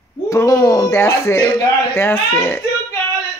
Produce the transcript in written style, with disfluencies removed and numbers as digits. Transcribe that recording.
Boom, that's it. Still got it. That's it. Still got it.